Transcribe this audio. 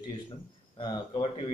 చేసినాం. కాబట్టి.